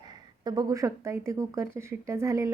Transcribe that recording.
तर बघू शकता इथे कुकरच्या शिट्ट्या झालेल्या.